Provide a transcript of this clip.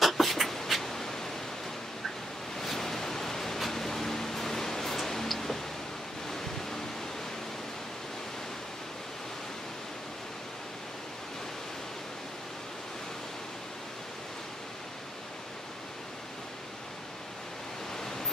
(no speech)